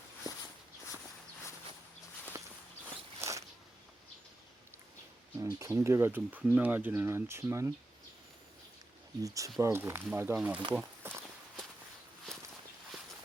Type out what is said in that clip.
경계가 좀 분명하지는 않지만 이 집하고 마당하고.